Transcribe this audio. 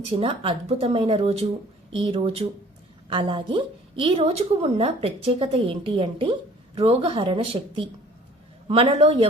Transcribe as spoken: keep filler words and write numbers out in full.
అద్భుతమైన రోజు ఈ రోజు. అలాగే ఈ రోజుకు ఉన్న ప్రత్యేకత ఏంటి అంటే రోగహరణ శక్తి. మనలో.